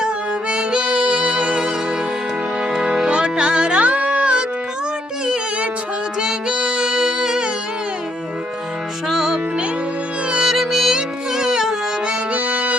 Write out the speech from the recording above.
আবেগে কটা রাত কাটিয়েছ জেগে, স্বপ্নের মিথ্যে আবেগে।